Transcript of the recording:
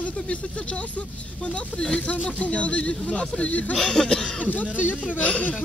До місяця часу вона приїхала, накололи їх, вона приїхала, хлопці її привезли.